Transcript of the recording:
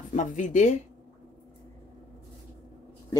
M ap vide.